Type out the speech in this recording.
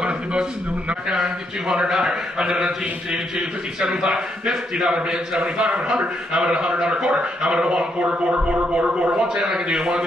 $50, $200, 100, 2, 2, 2, 50, 75, $50 bid, 75, 100. I'm at $100 quarter. I'm at a one quarter, quarter, quarter, quarter, quarter, 110. I can do one.